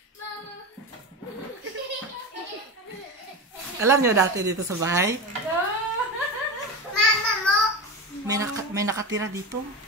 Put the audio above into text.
Alam niyo dati dito sa bahay? Mama mo. May nakatira dito.